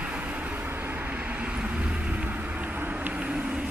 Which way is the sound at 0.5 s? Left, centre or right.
Right.